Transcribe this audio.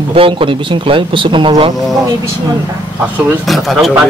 Bo wngkoni bising khlai bwswk number ward? Bongni bisingo no ta. 520.